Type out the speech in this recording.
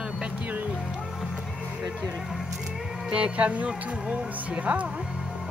Pas terrible. Pas terrible. C'est un camion tout rose, c'est rare, hein?